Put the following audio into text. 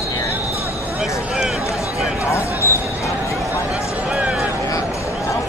Wrestle in, wrestle in. Wrestle in.